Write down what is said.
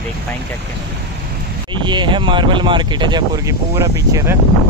देख पाएंगे क्या क्या नहीं। ये है मार्बल मार्केट है जयपुर की, पूरा पीछे तक।